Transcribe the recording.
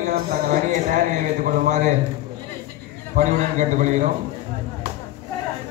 தங்கள் அணியை தயார் நிலையில் வைத்துக் கொள்ளுமாறு பணிவுடன் கேட்டுக்கொள்கிறோம்.